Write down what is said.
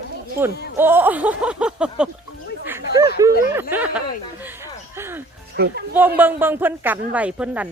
พุ่นโอ้ วงเบิงเบิงเพิ่นกันไว้เพิ่นนั่น